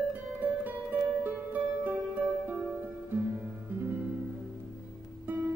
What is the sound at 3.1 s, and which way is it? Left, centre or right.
Music, right.